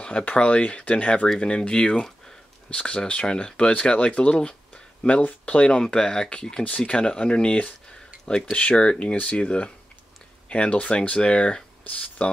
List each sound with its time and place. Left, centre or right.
0.2 s speech: left